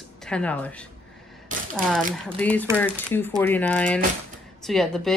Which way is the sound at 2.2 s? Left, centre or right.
Centre.